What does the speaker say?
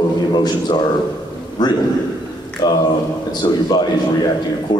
The emotions are real. And so your body is reacting accordingly.